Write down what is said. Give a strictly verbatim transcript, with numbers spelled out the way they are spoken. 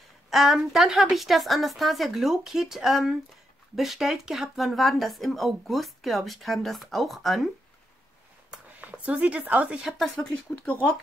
Ähm, dann habe ich das Anastasia Glow Kit ähm, bestellt gehabt. Wann war denn das? Im August, glaube ich, kam das auch an. So sieht es aus. Ich habe das wirklich gut gerockt.